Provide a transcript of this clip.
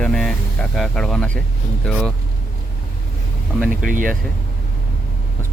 અને ટાંકા કાઢવાના છે. તો મિત્રો, અમે નીકળી ગયા છે.